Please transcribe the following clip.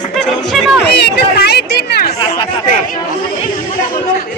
একটু সাইড দিন না।